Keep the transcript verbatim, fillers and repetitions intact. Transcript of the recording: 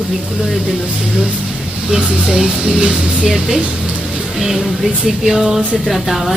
Currículo desde los siglos dieciséis y diecisiete. En un principio se trataba